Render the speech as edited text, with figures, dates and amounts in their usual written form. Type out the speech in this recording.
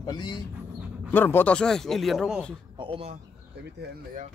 Pali. Mi rawn bawh tawh su hei i lian ropui si. A awm a, hemi te an nei a.